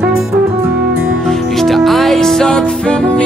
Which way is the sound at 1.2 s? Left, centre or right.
Centre.